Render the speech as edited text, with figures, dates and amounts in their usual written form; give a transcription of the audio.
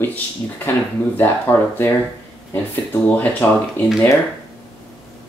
Which you could kind of move that part up there and fit the little hedgehog in there.